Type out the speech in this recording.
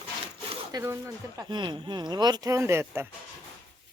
ते दोन नंतर टाक. वर ठेवून दे आता.